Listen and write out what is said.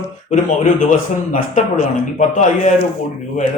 ഒരു ദിവസം നഷ്ടപ്പെടുകയാണെങ്കിൽ 10-ഓ 5000 കോടി രൂപയുടെ.